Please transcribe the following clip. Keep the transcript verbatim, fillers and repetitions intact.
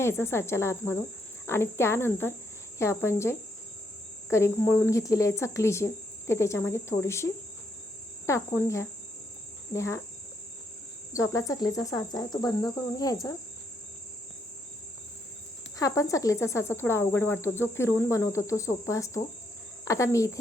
घ्यायचं साच्याला आतमधून आणि त्यानंतर हे आपण जे कणिक मळून घेतलेली आहे चकलीची ते त्याच्यामध्ये थोडीशी टाकून घ्या आणि हा जो आपला चकलीचा साचा आहे तो बंद करून घ्यायचा. हा पण चकलीचा साचा थोडा अवघड वाटतो, जो फिरवून बनवतो तो सोपा असतो. आता मी इथे.